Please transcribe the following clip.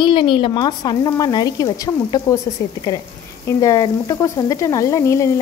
நீள நீளமாக சன்னமாக நறுக்கி வச்ச முட்டைக்கோஸை சேர்த்துக்கிறேன். இந்த முட்டைக்கோஸ் வந்துட்டு நல்லா நீள.